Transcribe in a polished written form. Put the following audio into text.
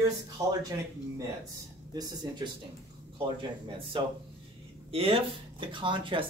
Here's colorgenic meds. This is interesting, colorgenic meds. So if the contrast